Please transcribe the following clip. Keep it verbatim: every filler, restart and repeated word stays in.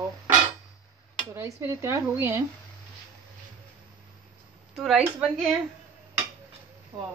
तो राइस मेरे तैयार हो गए हैं। तो राइस बन गए हैं। वाह।